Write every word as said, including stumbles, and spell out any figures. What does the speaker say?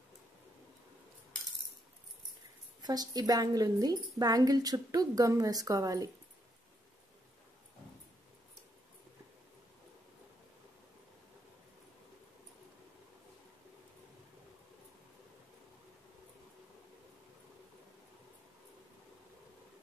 First ఈ bangle ఉంది, bangle చుట్టూ గమ్ వేసుకోవాలి.